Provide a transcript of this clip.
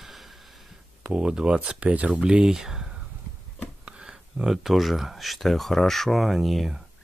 По 25 рублей. Ну, это тоже считаю хорошо. Они